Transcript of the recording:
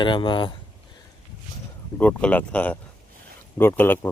આમાં 1.5 કલાક થાય, 1.5 કલાકમાં.